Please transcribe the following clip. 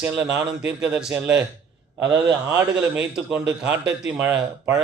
இல்லை, நானும் தீர்க்கதரிசி இல்லை, அதாவது ஆடுகளை மேய்த்து கொண்டு காட்டத்தி பழ.